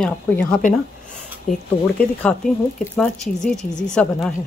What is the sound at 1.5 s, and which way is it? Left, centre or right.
Speech, left.